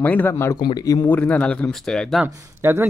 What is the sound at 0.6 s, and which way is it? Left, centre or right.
Speech, left.